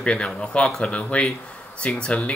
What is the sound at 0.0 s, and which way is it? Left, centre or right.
Speech, centre.